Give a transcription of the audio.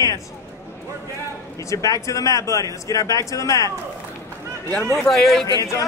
Hands. Get your back to the mat, buddy. Let's get our back to the mat. You gotta move right here, Ethan. Hands on.